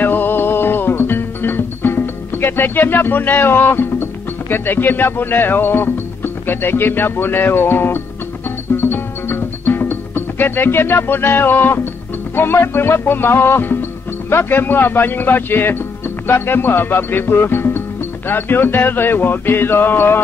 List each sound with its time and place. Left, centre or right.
0.0 s music: left